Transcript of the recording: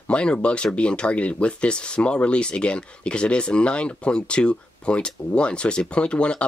Minor bugs are being targeted with this small release again because it is 9.2.1, so it's a 0.1